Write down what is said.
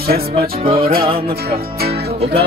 Przespać poranka.